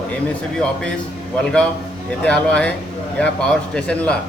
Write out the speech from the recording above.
MSEB office Walgaon येथे आलो आहे. या पॉवर स्टेशनला.